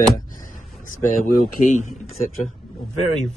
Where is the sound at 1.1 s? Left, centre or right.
Left.